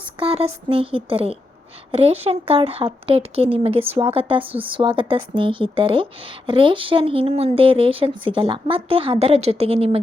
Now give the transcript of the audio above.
ನಮಸ್ಕಾರ ಸ್ನೇಹಿತರೆ, ration card ಅಪ್ಡೇಟ್ಗೆ ನಿಮಗೆ ಸ್ವಾಗತ ಸುಸ್ವಾಗತ. ಸ್ನೇಹಿತರೆ, ರೇಷನ್ ಇನ್ನು ಮುಂದೆ ರೇಷನ್ ಸಿಗಲ್ಲ ಮತ್ತು ಅದರ ಜೊತೆಗೆ ನಿಮಗೆ.